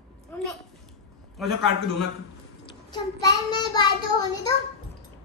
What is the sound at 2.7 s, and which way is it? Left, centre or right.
Child singing, centre.